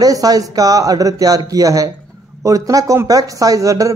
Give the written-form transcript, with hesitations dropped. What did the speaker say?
बड़े साइज का अडर तैयार किया है और इतना कॉम्पैक्ट साइज अडर।